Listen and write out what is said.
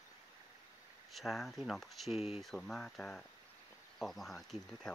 ช้างที่หนองผักชีส่วนมากจะ ออกมาหากินแถว